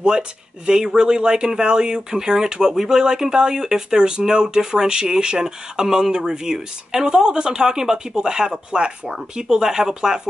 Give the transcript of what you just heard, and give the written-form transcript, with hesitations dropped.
What they really like and value, comparing it to what we really like and value, if there's no differentiation among the reviews. And with all of this, I'm talking about people that have a platform,